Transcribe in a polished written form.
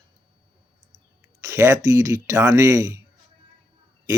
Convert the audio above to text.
খ্যাতির টানে।